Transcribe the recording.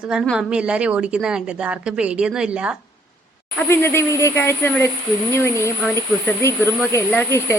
അതാണ് മമ്മി എല്ലാവരെയും ഓടിക്കുന്ന കണ്ടത്. ആർക്കും പേടിയൊന്നുമില്ല. അപ്പൊ ഇന്നത്തെ വീഡിയോ കാഴ്ച നമ്മുടെ കുഞ്ഞുവിനെയും അവന്റെ കുസൃതിയും കുറുമ്പൊക്കെ എല്ലാവർക്കും ഇഷ്ടമായി.